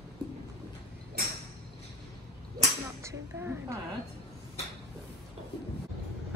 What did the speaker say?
Not too bad. Not bad.